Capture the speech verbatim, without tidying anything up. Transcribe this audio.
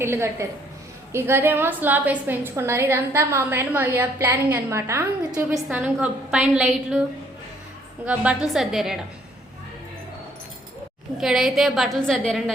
ఇల్లు కట్టారు. ఈ గదేమో స్లాబ్ వేసి పెంచుకున్నారు. ఇదంతా మా మేనమాయ ప్లానింగ్ అనమాట. చూపిస్తాను. ఇంకా పైన లైట్లు, ఇంకా బట్టలు సర్దారు ఈడ. ఇంకేడైతే బట్టలు సర్దారండి.